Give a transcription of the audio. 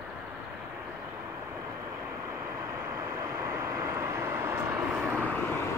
(no speech)